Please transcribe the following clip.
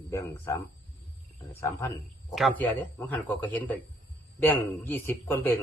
แบงค์ 3,000 ออก ครับ เสียเด้ บางหันก็เห็นไปแบงค์ 20 คนแบงค์